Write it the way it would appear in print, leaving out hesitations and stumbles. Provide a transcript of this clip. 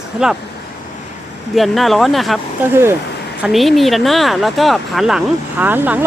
สำหรับ เดือนหน้าร้อนนะครับ ก็คือคันนี้มีด้านหน้าแล้วก็ผานหลังผานหลัง